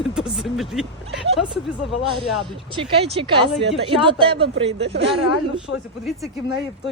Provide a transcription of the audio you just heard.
До землі. Я собі завела грядочку. Чекай, чекай, Але, Свята, і до дівчата, тебе прийде. Я реально в шоці. Подивіться, який в неї той.